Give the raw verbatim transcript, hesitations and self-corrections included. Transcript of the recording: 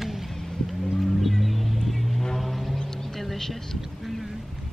Delicious. Mm-hmm.